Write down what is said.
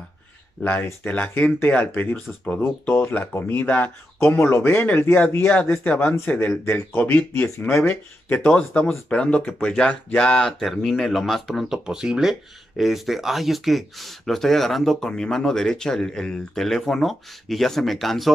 la gente al pedir sus productos, la comida, cómo lo ven el día a día de este avance del COVID-19, que todos estamos esperando que pues ya termine lo más pronto posible. Ay, es que lo estoy agarrando con mi mano derecha el teléfono y ya se me cansó.